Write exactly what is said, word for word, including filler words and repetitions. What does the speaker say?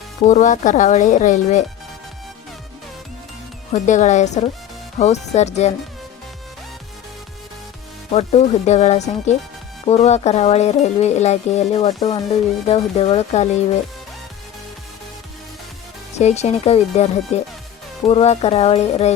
ಪೂರ್ವ ಕರಾವಳಿ ರೈಲ್ವೆ. ಹುದ್ದೆಗಳ ಹೆಸರು ಹೌಸ್ ಸರ್ಜನ್. ಒಟ್ಟು ಹುದ್ದೆಗಳ ಸಂಖ್ಯೆ: ಪೂರ್ವ ಕರಾವಳಿ ರೈಲ್ವೆ ಇಲಾಖೆಯಲ್ಲಿ ಒಟ್ಟು ಒಂದು ವಿವಿಧ ಹುದ್ದೆಗಳು ಖಾಲಿ ಇವೆ. ಶೈಕ್ಷಣಿಕ ವಿದ್ಯಾರ್ಹತೆ: ಪೂರ್ವ ಕರಾವಳಿ.